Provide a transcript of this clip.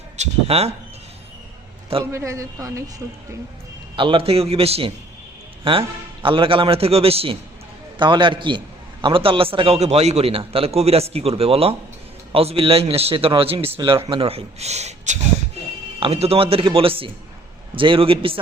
হ্যাঁ, কবিরাজের তো অনেক শক্তি। আল্লাহর থেকেও কি বেশি? হ্যাঁ, আল্লাহর কালামের থেকেও বেশি। তাহলে আর কি, আমরা তো আল্লাহ ছাড়া কাউকে ভয়ই করি না, তাহলে কবিরাজ কি করবে বলো? আউযুবিল্লাহি মিনাশ শাইতানির রাজিম, বিসমিল্লাহির রহমানির রহিম। আমি তো তোমাদেরকে বলেছি যে এই রোগীর পিছনে।